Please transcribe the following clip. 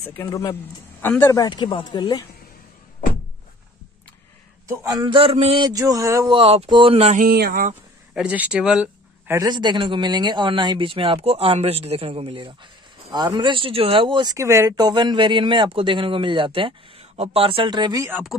Second row में अंदर बैठ के बात कर ले तो अंदर में जो है वो आपको ना ही यहाँ एडजस्टेबल हेडरेस्ट देखने को मिलेंगे और ना ही बीच में आपको आर्मरेस्ट देखने को मिलेगा। आर्मरेस्ट जो है वो इसके top end variant में आपको देखने को मिल जाते हैं और पार्सल ट्रे भी आपको।